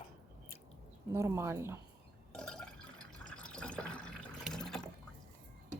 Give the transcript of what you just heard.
Нормально.